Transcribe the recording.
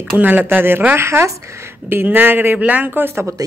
Una lata de rajas, vinagre blanco, esta botella.